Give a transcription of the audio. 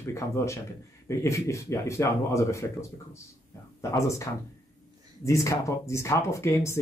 Become world champion. If there are no other reflectors, because the others can't. These Karpov games,